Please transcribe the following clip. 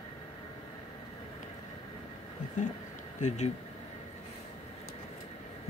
I think. Did you?